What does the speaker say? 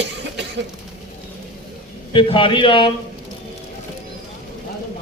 Bhikhari Ram.